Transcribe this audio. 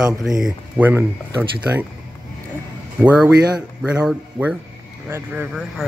Company women, don't you think? Where are we at? Red Heart, where? Red River.